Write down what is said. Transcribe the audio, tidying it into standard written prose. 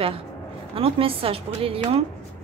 Un autre message pour les lions.